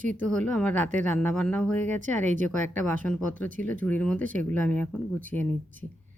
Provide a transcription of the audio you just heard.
তো হলো, আমার রাতের রান্নাবান্নাও হয়ে গেছে। আর এই যে কয়েকটা বাসনপত্র ছিল ঝুড়ির মধ্যে, সেগুলো আমি এখন গুছিয়ে নিচ্ছি।